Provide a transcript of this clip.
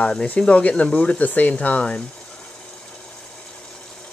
And they seem to all get in the mood at the same time.